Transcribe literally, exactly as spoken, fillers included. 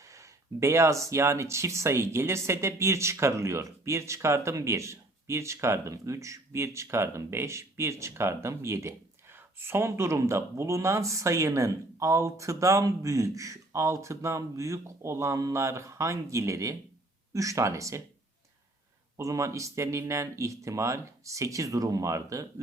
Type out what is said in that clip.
Beyaz yani çift sayı gelirse de bir çıkarılıyor. bir çıkardım bir, bir çıkardım üç, bir çıkardım beş, bir çıkardım yedi. Son durumda bulunan sayının altıdan büyük, altıdan büyük olanlar hangileri? üç tanesi. O zaman istenilen ihtimal sekiz durum vardı.